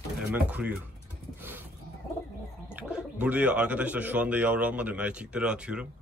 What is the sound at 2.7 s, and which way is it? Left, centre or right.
Speech, centre.